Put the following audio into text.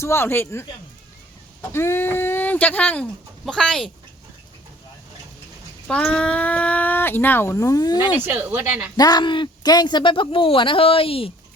สู้เอาเห็น จักหั่งบ่ไข่ ป้า อีเหน่านุ่ง ได้เสือเวิร์ดได้นะ ดำ แกงใส่ใบผักบั่วนะเฮ้ย